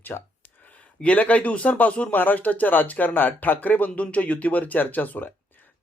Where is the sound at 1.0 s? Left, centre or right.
Left.